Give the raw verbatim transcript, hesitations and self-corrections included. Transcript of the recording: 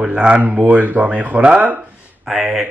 Pues la han vuelto a mejorar. Eh,